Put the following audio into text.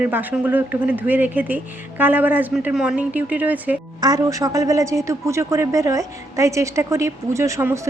বাসনগুলো একটুখানি ধুয়ে রেখে দিই। কাল আবার হাজব্যান্ডের মর্নিং ডিউটি রয়েছে, আর ও সকালবেলা যেহেতু পুজো করে বেরোয়, তাই চেষ্টা করি পুজোর সমস্ত।